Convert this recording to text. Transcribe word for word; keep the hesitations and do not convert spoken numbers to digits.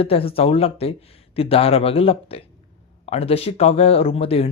ते असं चाहूल लागते, ती दारामागे लपते आणि जशी काव्या रूममध्ये.